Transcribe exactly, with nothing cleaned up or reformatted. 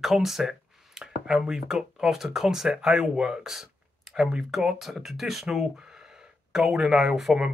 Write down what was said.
Consett, and we've got off to Consett Ale Works, and we've got a traditional golden ale from them.